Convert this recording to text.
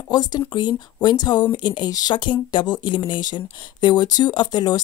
Austin Green went home in a shocking double elimination. There were two of the lost.